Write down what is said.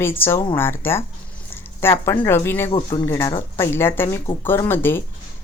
बेचव होणार त्या. त्या आपण रवीने घोटून घेणार आहोत. पहिल्या त्या मी कुकरमध्ये.